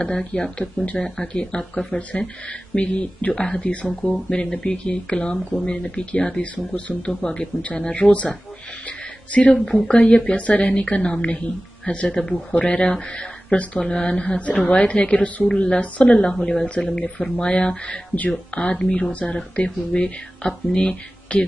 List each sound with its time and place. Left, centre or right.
0.0 s speech: left
3.6 s speech: left
6.4 s speech: left
8.8 s music: left
9.8 s speech: left
10.6 s speech: left
13.1 s a sound: left
13.7 s speech: centre